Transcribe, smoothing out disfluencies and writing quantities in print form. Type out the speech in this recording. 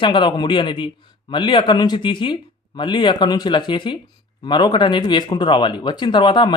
కదా ఒక ముడి అనేది, మళ్ళీ అక్కడ నుంచి తీసి మళ్ళీ అక్కడ నుంచి ఇలా చేసి మరొకటి అనేది వేసుకుంటూ రావాలి. వచ్చిన తర్వాత.